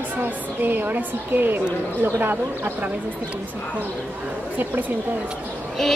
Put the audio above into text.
Has ahora sí que logrado a través de este consejo ser presidenta de esto?